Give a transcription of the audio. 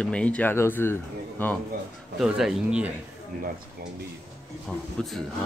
每一家都是哦，都有在营业。哦，不止哈。